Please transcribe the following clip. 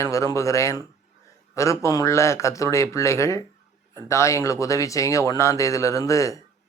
விரும்புகிறேன். விருப்பமுள்ள கர்த்தருடைய பிள்ளைகள் எங்களுக்கு உதவி செய்யுங்க. 1ஆம் தேதியிலிருந்து.